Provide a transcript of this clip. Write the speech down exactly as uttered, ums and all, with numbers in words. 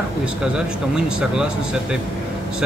И сказали, что мы не согласны с этой, с